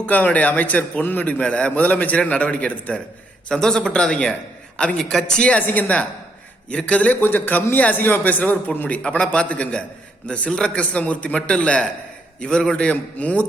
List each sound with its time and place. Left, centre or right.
0.0 s a man's voice: left
1.3 s a man's voice: left
3.5 s speech: centre
5.5 s a man's voice: left
6.7 s a man's voice: left
9.0 s a man's voice: centre